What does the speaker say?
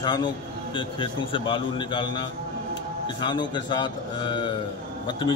किसानों के खेतों से बालू निकालना, किसानों के साथ बदतमीजी।